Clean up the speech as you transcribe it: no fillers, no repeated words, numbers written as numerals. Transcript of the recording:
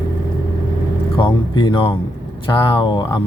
ของพี่น้องชาวอำ